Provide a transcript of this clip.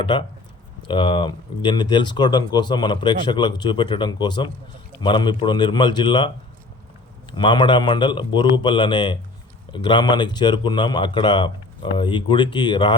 దీన్ని తెలుసుకోవడం కోసం, మన ప్రేక్షకులకు చూపెట్టడం కోసం మనం ఇప్పుడు నిర్మల్ జిల్లా మామడ మండల్ బూరుగుపల్లి అనే గ్రామానికి చేరుకున్నాం. అక్కడ ఈ గుడికి.